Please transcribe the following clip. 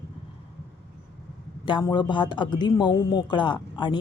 त्यामुळं भात अगदी मऊ मोकळा आणि.